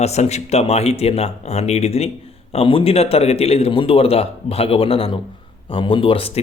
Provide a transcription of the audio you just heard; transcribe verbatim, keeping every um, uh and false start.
ಸಂಕ್ಷಿಪ್ತ ಮಾಹಿತಿಯನ್ನು ನೀಡಿದ್ದೀನಿ. ಮುಂದಿನ ತರಗತಿಯಲ್ಲಿ ಇದರ ಮುಂದುವರೆದ ಭಾಗವನ್ನು ನಾನು ಮುಂದುವರಿಸ್ತೀನಿ.